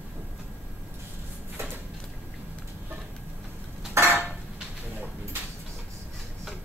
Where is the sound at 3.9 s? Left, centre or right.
Right.